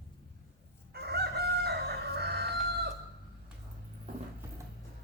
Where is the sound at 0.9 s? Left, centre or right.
Right.